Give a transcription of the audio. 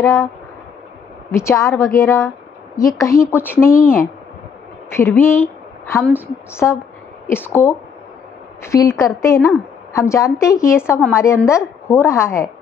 विचार वगैरह ये कहीं कुछ नहीं है, फिर भी हम सब इसको फील करते हैं ना, हम जानते हैं कि ये सब हमारे अंदर हो रहा है।